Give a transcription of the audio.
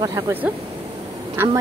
কথা কৈছোঁ।